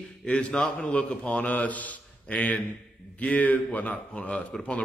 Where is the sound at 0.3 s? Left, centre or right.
Left.